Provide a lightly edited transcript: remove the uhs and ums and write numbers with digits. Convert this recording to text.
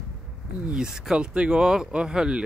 Iskaldt i går og.